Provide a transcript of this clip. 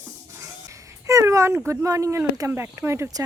Hey everyone, good morning and welcome back to my YouTube channel.